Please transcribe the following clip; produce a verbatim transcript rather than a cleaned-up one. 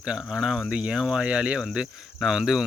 ஆனால் வந்து என் வாயாலேயே வந்து நான் வந்து.